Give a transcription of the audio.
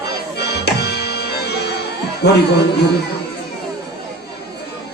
What do you call you?